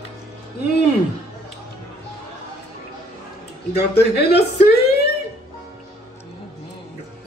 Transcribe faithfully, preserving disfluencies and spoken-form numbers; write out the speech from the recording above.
Mmm. Got the Hennessy. Mm-hmm.